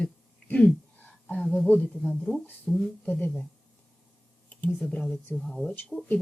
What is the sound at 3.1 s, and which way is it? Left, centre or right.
Speech, left.